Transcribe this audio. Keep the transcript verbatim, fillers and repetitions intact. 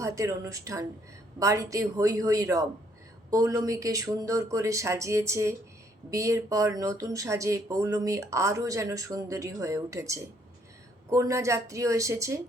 ভাতের অনুষ্ঠান, বাড়িতে হৈ হৈ রব। পৌলমীকে সুন্দর করে সাজিয়েছে। বিয়ের পর নতুন সাজে পৌলমী আরও যেন সুন্দরী হয়ে উঠেছে। কন্যাযাত্রীও এসেছে।